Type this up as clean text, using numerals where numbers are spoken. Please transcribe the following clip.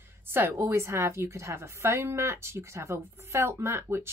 So always have, you could have a foam mat, you could have a felt mat, which